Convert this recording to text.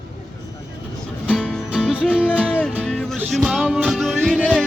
Hüzünler başıma vurdu yine.